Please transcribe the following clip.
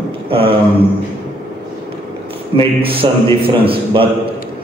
Make some difference, but.